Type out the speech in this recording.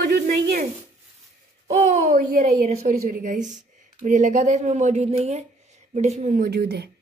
मौजूद नहीं है। ओ ये रहा, ये रहा, sorry sorry guys, मुझे लगा था इसमें मौजूद नहीं है, बट इसमें मौजूद है।